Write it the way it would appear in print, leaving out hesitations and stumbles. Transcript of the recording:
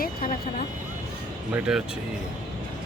খাড়া খাড়া। না, এটা হচ্ছে।